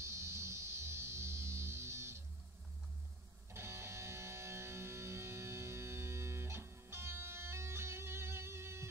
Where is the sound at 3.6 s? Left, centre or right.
Right.